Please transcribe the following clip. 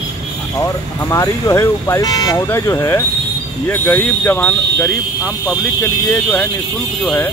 और हमारी जो है उपायुक्त महोदय जो है ये गरीब आम पब्लिक के लिए जो है निःशुल्क जो है।